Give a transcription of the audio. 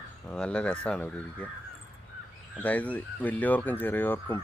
നല്ല രസമാണ് ഇവിടെ ഇരിക്കാൻ. അതായത് വലിയവർക്കും ചെറിയവർക്കും.